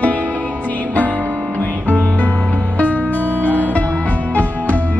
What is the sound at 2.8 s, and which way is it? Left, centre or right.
Music, left.